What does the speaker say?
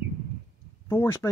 4